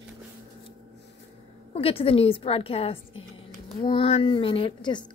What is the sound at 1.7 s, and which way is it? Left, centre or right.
A woman's voice, left.